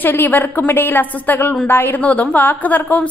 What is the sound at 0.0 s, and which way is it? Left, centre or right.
A woman's voice, left.